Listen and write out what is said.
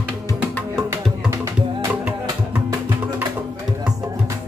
Rasa.